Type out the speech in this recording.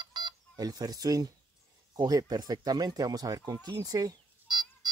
El First Swing coge perfectamente. Vamos a ver con 15.